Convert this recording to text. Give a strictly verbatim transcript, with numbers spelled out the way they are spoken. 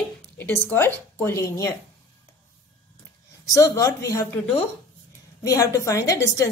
It is called collinear. So what we have to do? We have to find the distance.